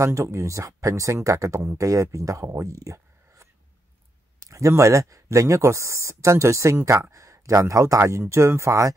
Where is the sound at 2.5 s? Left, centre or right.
Right.